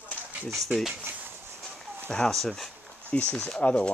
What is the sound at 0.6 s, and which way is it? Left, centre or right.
Speech, centre.